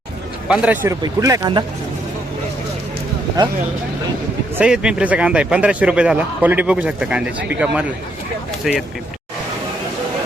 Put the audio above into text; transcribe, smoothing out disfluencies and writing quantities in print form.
1500 रुपये. कुठला आहे कांदा? हा? सय्यद पिंपरीचा कांदा आहे. 1500 रुपये झाला. क्वालिटी बघू शकता कांद्याची, पिकअप मधला सय्यद पिंपरी.